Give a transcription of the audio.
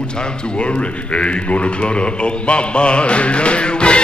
Time to worry, ain't gonna clutter up my mind.